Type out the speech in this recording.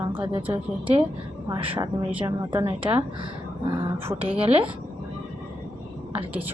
লঙ্কা দুটো কেটে 5-7 মিনিটের মতন এটা ফুটে গেলে আর কিছু।